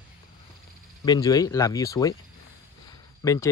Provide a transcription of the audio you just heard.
Bên dưới là view suối. Bên trên.